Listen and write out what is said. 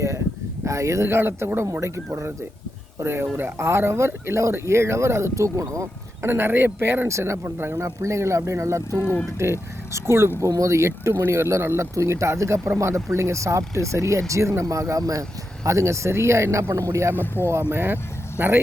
எதிர்காலத்தை கூட முடக்கி போடுறது. ஒரு ஒரு 6 ஹவர் இல்லை ஒரு 7 ஹவர் அது தூங்கணும். ஆனால் நிறைய பேரண்ட்ஸ் என்ன பண்ணுறாங்கன்னா, பிள்ளைங்களை அப்படியே நல்லா தூங்க விட்டுட்டு ஸ்கூலுக்கு போகும்போது 8 மணி வரலும் நல்லா தூங்கிட்டு, அதுக்கப்புறமா அந்த பிள்ளைங்க சாப்பிட்டு சரியாக ஜீரணமாகாமல், அதுங்க சரியாக என்ன பண்ண முடியாமல் போகாமல் நிறைய.